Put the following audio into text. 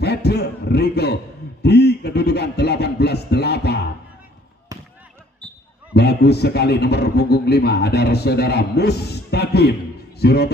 Federico di kedudukan 18-8. Bagus sekali nomor punggung 5 ada saudara Mustaqim.